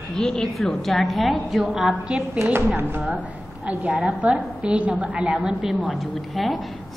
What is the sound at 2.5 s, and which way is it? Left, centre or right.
Speech, right.